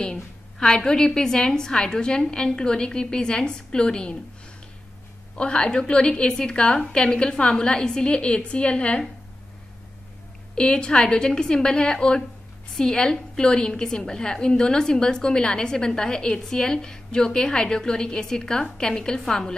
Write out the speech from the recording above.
Hydro represents hydrogen and chloric represents chlorine. और hydrochloric acid का chemical formula इसीलिए HCl है। H hydrogen की सिंबल है और Cl chlorine की सिंबल है। इन दोनों सिंबल्स को मिलाने से बनता है HCl, जो कि हाइड्रोक्लोरिक एसिड का केमिकल फार्मूला।